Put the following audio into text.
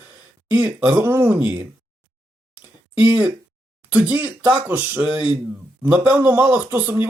і Румунії. І тоді також, напевно, мало хто сумнівався.